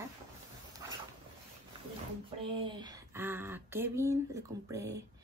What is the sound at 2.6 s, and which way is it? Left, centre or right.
Speech, centre.